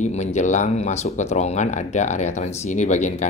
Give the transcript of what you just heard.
Menjelang masuk ke terowongan ada area transisi ini bagian kanan.